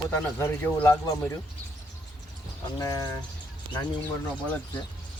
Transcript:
પોતાના ઘર જેવું લાગવા મળ્યું અને નાની ઉંમરનો બળદ છે.